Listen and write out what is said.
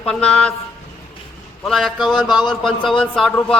50, बोला 51, 52, 55, 60 रुपये.